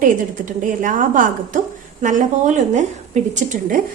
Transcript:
ചെയ്തെടുത്തിട്ടുണ്ട്. എല്ലാ ഭാഗത്തും നല്ലപോലെ ഒന്ന് പിടിച്ചിട്ടുണ്ട്.